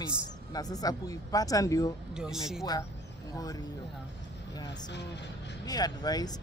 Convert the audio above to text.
Na sasa kuipata ndio Ndio imekuwa shida. Ngori hiyo. Yeah, so be advised.